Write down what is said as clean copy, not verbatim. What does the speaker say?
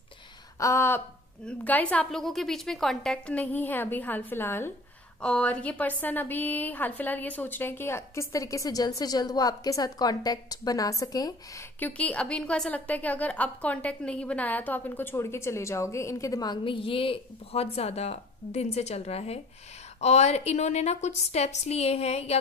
Guys, आप लोगों के बीच में कांटेक्ट नहीं है अभी हाल फिलहाल, और ये पर्सन अभी हाल फिलहाल ये सोच रहे हैं कि किस तरीके से जल्द से जल्द वो आपके साथ कांटेक्ट बना सकें, क्योंकि अभी इनको ऐसा लगता है कि अगर अब कांटेक्ट नहीं बनाया तो आप इनको छोड़ के चले जाओगे। इनके दिमाग में ये बहुत ज़्यादा दिन से चल रहा है और इन्होंने ना कुछ स्टेप्स लिए हैं या।